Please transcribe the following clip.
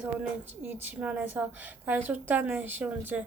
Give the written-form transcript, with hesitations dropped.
오늘 이 지면에서 나를 쏟아내시온즉.